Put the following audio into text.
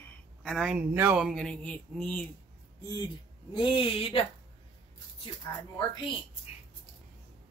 And I know I'm going to need to add more paint.